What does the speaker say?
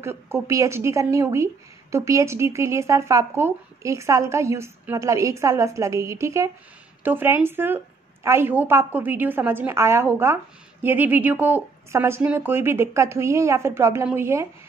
को पीएचडी करनी होगी तो पीएचडी के लिए सिर्फ आपको एक साल का यूज़, मतलब एक साल बस लगेगी, ठीक है। तो friends, I hope आपको वीडियो समझ में आया होगा। यदि वीडियो को समझने में कोई भी दिक्कत हुई है या फिर प्रॉब्लम हुई है।